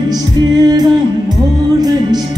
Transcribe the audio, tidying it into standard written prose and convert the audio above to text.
Śpiewa morze.